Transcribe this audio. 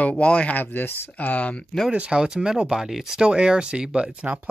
So while I have this, notice how it's a metal body. It's still ARC, but it's not